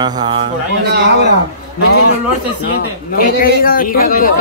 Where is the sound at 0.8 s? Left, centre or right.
Right.